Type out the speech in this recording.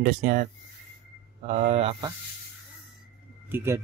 Windowsnya apa? 32.